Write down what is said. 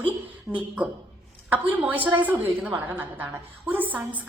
നിൽക്കും. അപ്പൊ ഒരു മോയ്സ്ചറൈസർ ഉപയോഗിക്കുന്നത് വളരെ നല്ലതാണ്. ഒരു സൺസ്ക്രീൻ.